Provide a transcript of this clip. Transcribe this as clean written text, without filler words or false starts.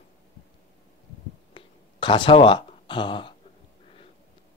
가사와.